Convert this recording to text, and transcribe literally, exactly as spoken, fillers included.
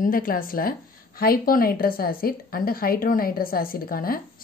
இந்த கிளாஸில் hyponitrous acid and ஹைட்ரோநைட்ரஸ் ஆசிடுக்கான.